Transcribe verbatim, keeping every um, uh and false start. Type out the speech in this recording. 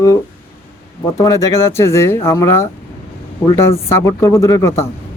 বর্তমানে দেখা যাচ্ছে যে আমরা উল্টা সাপোর্ট করবো দূরের কথা।